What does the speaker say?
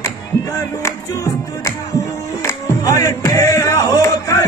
करूं जुस्तजू। अरे तेरा होकर।